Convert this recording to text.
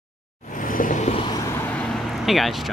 Hey guys,